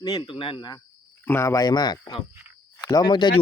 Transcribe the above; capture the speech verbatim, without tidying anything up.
แน่นตรงนั้นนะ มาไวมาก ครับ แล้วมันจะอยู่